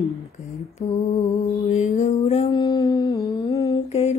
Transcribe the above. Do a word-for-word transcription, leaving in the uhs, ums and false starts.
कर्पूरगौरं।